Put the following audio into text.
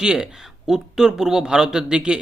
উত্তর পূর্ব ভারতের দিকে।